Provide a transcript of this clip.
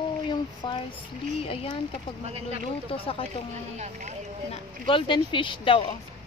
Yung parsley. Ayan, kapag magluluto sa katong na, golden fish daw. Oh.